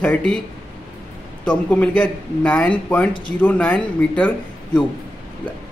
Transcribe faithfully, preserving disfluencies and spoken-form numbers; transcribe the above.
thirty, तो हमको मिल गया nine point zero nine metre cube.